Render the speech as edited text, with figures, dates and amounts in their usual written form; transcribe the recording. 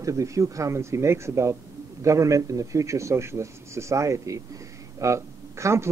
Relatively few comments he makes about government in the future socialist society.